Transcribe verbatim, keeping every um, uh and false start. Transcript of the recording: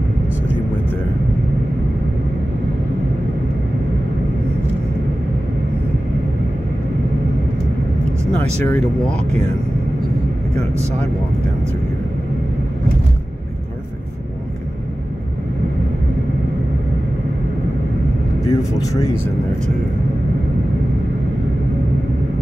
Said he went there. It's a nice area to walk in. Mm-hmm. They got a sidewalk down through here. Be perfect for walking. Beautiful trees in there too.